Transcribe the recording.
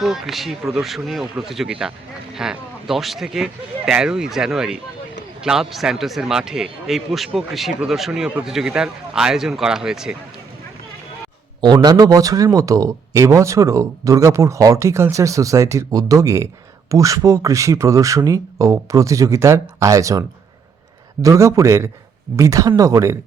কৃষি প্রদর্শনী ও প্রতিযোগিতা। হ্যাঁ, 10 থেকে 13ই জানুয়ারি ক্লাব স্যান্টোসের মাঠে এই পুষ্প কৃষি প্রদর্শনী ও প্রতিযোগিতার আয়োজন করা হয়েছে। অন্যান্য বছরের মতো এবছরও দুর্গাপুর হর্টিকালচার সোসাইটির উদ্যোগে পুষ্প কৃষি প্রদর্শনী ও প্রতিযোগিতার আয়োজন। দুর্গাপুরের বিধাননগরের।